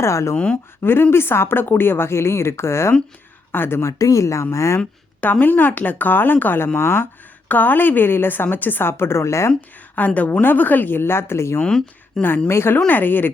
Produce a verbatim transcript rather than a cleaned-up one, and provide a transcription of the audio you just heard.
எல்லாராலும் விரும்பி சாப்பிடக்கூடிய வகையிலையும் இருக்குது. அது மட்டும் இல்லாமல் தமிழ்நாட்டில் காலங்காலமாக காலை வேளையில் சமைச்சு சாப்பிட்றோம்ல, அந்த உணவுகள் எல்லாத்துலேயும் நன்மைகளும் நிறைய இருக்குது.